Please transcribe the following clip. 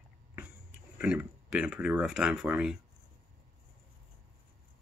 It's been a pretty rough time for me.